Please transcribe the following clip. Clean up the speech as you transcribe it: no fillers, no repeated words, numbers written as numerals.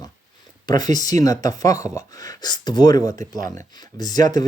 Професійно та фахово створювати плани, взяти.